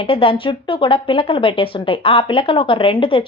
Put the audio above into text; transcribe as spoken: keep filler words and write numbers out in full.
అంటే దాని చుట్టూ కూడా పిలకలు పెట్టేస్తుంటాయి. ఆ పిలకలు ఒక రెండు తెచ్చు.